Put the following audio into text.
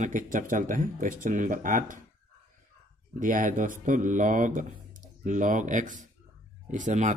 की तरफ चलते हैं। क्वेश्चन नंबर 8 दिया है दोस्तों, log x इसे।